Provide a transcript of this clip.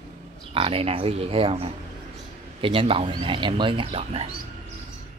À đây nè quý vị thấy không nè, cái nhánh bầu này nè em mới ngắt đoạn nè.